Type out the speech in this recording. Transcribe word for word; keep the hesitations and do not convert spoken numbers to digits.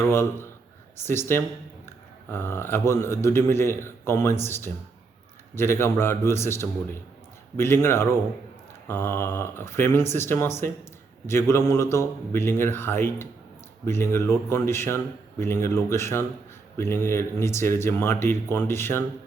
ওয়াল system এবং দুটি মিলে কম্বাইন সিস্টেম, যেটাকে আমরা ডুয়েল সিস্টেম বলি। বিল্ডিংয়ের আরও ফ্রেমিং সিস্টেম আছে, যেগুলো মূলত বিল্ডিংয়ের হাইট, বিল্ডিংয়ের লোড কন্ডিশন, বিল্ডিংয়ের লোকেশান, বিল্ডিংয়ের নিচের যে মাটির কন্ডিশন।